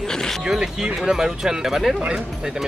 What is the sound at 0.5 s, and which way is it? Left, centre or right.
Speech, centre.